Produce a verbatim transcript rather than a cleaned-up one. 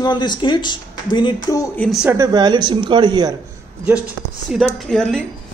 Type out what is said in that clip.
On these kits, we need to insert a valid SIM card here. Just see that clearly.